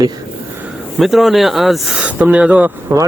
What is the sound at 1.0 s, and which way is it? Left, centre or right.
Speech, centre.